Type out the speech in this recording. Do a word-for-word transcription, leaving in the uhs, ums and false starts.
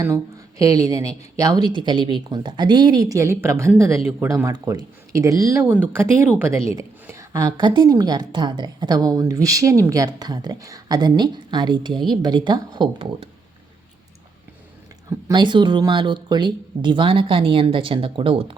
ನಾನು ಹೇಳಿದ್ದೇನೆ ಯಾವ ರೀತಿ ಕಲಿಬೇಕು ಅಂತ. ಅದೇ ರೀತಿಯಲ್ಲಿ ಪ್ರಬಂಧದಲ್ಲಿಯೂ ಕೂಡ ಮಾಡ್ಕೊಳ್ಳಿ. ಇದೆಲ್ಲ ಒಂದು ಕಥೆಯ ರೂಪದಲ್ಲಿದೆ. ಆ ಕತೆ ನಿಮಗೆ ಅರ್ಥ ಆದರೆ ಅಥವಾ ಒಂದು ವಿಷಯ ನಿಮಗೆ ಅರ್ಥ ಆದರೆ ಅದನ್ನೇ ಆ ರೀತಿಯಾಗಿ ಬರಿತಾ ಹೋಗ್ಬೋದು. ಮೈಸೂರು ರುಮಾಲು ಓದ್ಕೊಳ್ಳಿ, ದಿವಾನಖಾನೆ ಅಂದ ಚಂದ ಕೂಡ ಓದ್ಕೊಳ್ಳಿ.